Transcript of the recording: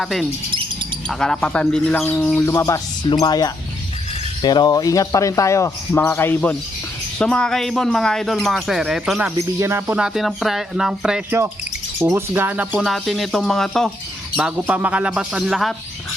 Natin. Karapatan din nilang lumabas, lumaya. Pero ingat pa rin tayo, mga kaibon. So mga kaibon, mga idol, mga sir, eto na, bibigyan na po natin ng presyo. Uhusgahan na po natin itong mga to bago pa makalabas ang lahat.